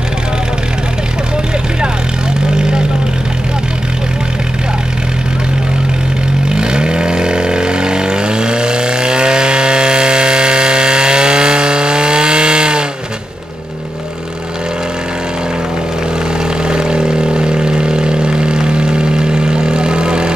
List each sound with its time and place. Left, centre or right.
2.5 s vehicle: right
6.5 s vehicle: right
16.6 s vehicle: right